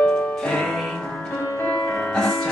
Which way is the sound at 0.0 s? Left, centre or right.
Centre.